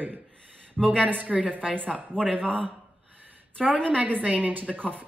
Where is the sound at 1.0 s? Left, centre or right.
Right.